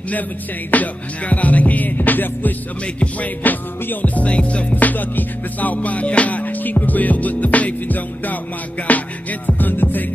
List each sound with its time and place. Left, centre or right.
0.7 s music: left